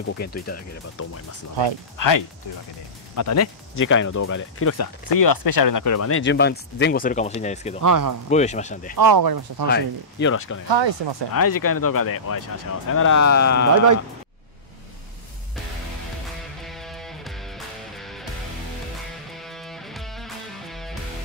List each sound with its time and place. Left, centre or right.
0.0 s speech: centre
7.8 s speech: right
8.3 s speech: centre
8.9 s speech: right
9.7 s speech: centre
10.7 s speech: right
11.3 s speech: left
16.6 s music: centre
19.3 s music: centre